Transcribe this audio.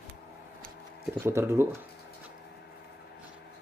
Kita putar dulu.